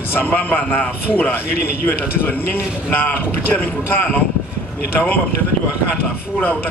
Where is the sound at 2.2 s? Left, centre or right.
Left.